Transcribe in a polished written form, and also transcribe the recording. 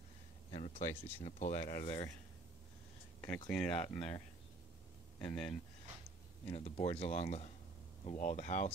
and replace it. She's gonna pull that out of there, kind of clean it out in there, and then, you know, the boards along the wall of the house.